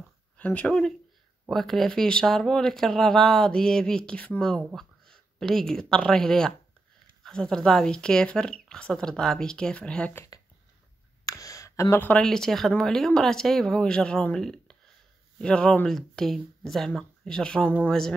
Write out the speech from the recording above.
فهمتوني؟ واكله فيه شاربه، ولكن راه راضية بيه كيف ما هو، بلي طرية ليها خاصها ترضى بيه كافر، خاصها ترضى بيه كافر هكاك. اما الآخرين اللي تيخدموا عليهم راه تيبغيو يجروهم للدين زعما، يجروهم هما زعما.